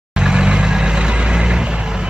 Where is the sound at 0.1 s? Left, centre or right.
Right.